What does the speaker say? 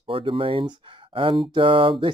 domains, and they